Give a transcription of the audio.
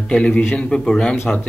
Television पे programmes आते।